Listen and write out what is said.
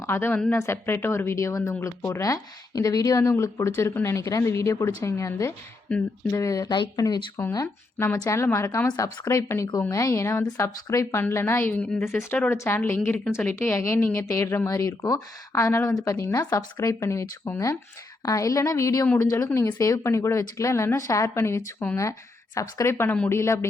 அதை வந்து நான் செப்பரேட்டாக ஒரு வீடியோ வந்து உங்களுக்கு போடுறேன். இந்த வீடியோ வந்து உங்களுக்கு பிடிச்சிருக்குன்னு நினைக்கிறேன். இந்த வீடியோ பிடிச்சவங்க வந்து இந்த லைக் பண்ணி வச்சுக்கோங்க. நம்ம சேனலை மறக்காமல் சப்ஸ்கிரைப் பண்ணிக்கோங்க. ஏன்னா வந்து சப்ஸ்கிரைப் பண்ணலன்னா இந்த சிஸ்டரோட சேனல் எங்கே இருக்குன்னு சொல்லிட்டு எகைன் நீங்கள் தேடுற மாதிரி இருக்கும். அதனால் வந்து பார்த்திங்கன்னா சப்ஸ்கிரைப் பண்ணி வச்சுக்கோங்க. இல்லைனா வீடியோ முடிஞ்ச அளவுக்கு நீங்கள் சேவ் பண்ணி கூட வச்சுக்கலாம். இல்லைன்னா ஷேர் பண்ணி வச்சுக்கோங்க. சப்ஸ்கிரைப் பண்ண முடியல அப்படி.